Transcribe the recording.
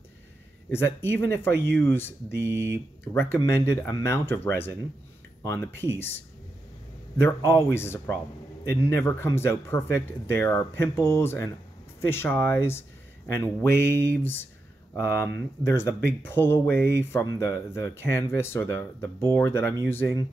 Is that even if I use the recommended amount of resin on the piece, there always is a problem. It never comes out perfect. There are pimples and fish eyes and waves. There's the big pull away from the canvas or the board that I'm using.